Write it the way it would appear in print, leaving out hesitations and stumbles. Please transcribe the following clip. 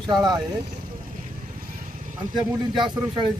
शाळा आहे आणि त्या मुलींच्या आश्रमशाळेची.